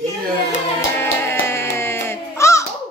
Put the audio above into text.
Yeah. Oh!